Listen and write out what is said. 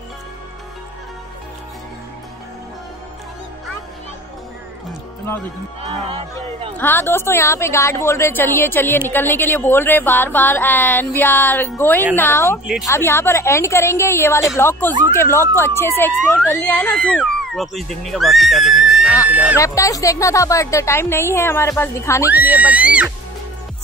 हाँ दोस्तों, यहाँ पे गार्ड बोल रहे चलिए चलिए, निकलने के लिए बोल रहे बार बार। And we are going now. अब यहाँ पर एंड करेंगे ये वाले ब्लॉग को, जू के ब्लॉग को अच्छे से एक्सप्लोर कर लिया है ना जू। पूरा कुछ देखने का बाकी था, लेकिन रेप्टाइल्स देखना था बट टाइम नहीं है हमारे पास दिखाने के लिए, बट फिर भी।